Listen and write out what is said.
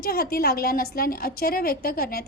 हाती लागला नसल्याने आश्चर्य व्यक्त करण्यात.